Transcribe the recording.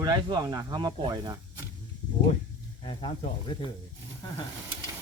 ผู้ใดช่วงนะเฮามาปล่อยนะ โอ้ยสามสอบเลยเถอะ.